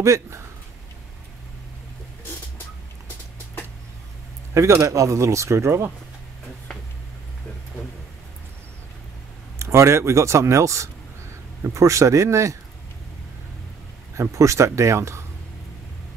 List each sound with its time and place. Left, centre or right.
0.0 s speech: right
4.6 s speech: right
9.6 s speech: right
14.1 s speech: right